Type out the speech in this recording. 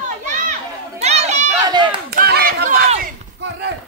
¡Dale! ¡Dale! ¡Corre!